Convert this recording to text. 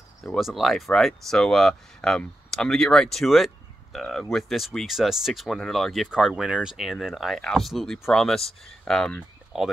There wasn't life, right? So I'm gonna get right to it with this week's six $100 gift card winners, and then I absolutely promise all the